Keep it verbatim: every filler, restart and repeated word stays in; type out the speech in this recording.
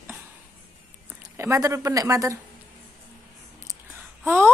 Lek matur pripun lek matur? Oh.